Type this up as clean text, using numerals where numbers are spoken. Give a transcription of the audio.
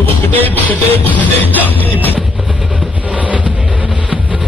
ఒకటే ఒకటే ఒకటే జాతికి.